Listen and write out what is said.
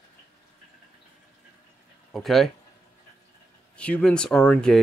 Okay? Cubans are engaged.